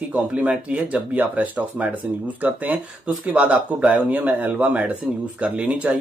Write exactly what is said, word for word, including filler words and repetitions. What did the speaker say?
Complementary है। जब भी आप रेस्टॉक्स मेडिसिन यूज करते हैं तो उसके बाद आपको ब्रायोनियम एल्वा मेडिसिन यूज कर लेनी चाहिए।